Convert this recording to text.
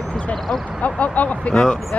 She said, oh, oh, oh, oh, I think that's,